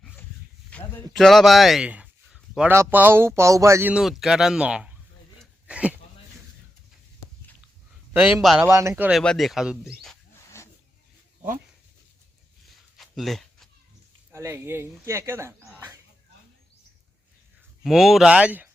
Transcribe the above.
ચલો ભાઈ, વડાપાવ પાવભાજીનું ઉદઘાટનમાં તો એમ બાર બાર નહીં કરો, એ બાર દેખાતું જ નહીં. હો? લે. અલે એ એમ કે કે ના. હું રાજ.